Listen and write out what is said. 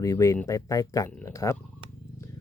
ริเวณใต้ๆกันนะครับ